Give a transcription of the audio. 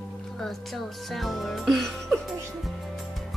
Oh, it's so sour.